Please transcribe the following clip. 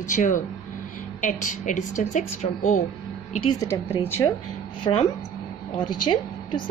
At a distance x from O. It is the temperature from origin to